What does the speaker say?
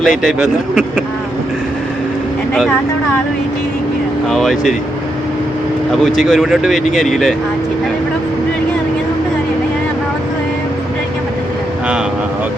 Late ആയി പോന്നു. എന്നെ കാത്തവിടെ ആള് വെയിറ്റ് ചെയ്തിരിക്കുക. ആ, ഓ, അത് ശരി. അപ്പോൾ ഉച്ചയ്ക്ക് 1 മണി തൊട്ട് വെയിറ്റിംഗ് ആയിരിക്കും അല്ലേ? ആ, ചിന്നലെ ഇവിടെ ഫുഡ് കഴിക്കാൻ ഇറങ്ങിയത് കൊണ്ട് കാര്യമില്ല. ഞാൻ എറണാകുളത്ത് പോയ ഫുഡ് കഴിക്കാൻ പറ്റത്തില്ല. ആ ആ ഓക്കെ.